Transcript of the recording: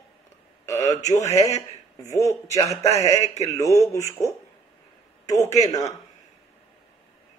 जो है वो चाहता है कि लोग उसको टोके ना।